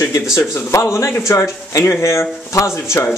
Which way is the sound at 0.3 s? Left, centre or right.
Left.